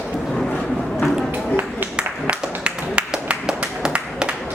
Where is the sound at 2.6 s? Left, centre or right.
Centre.